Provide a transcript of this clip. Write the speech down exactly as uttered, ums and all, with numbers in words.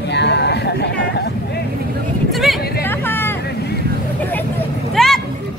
Ya.